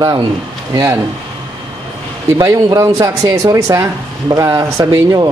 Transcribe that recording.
Brown. Ayan. Iba yung brown sa accessories ha. Baka sabihin nyo,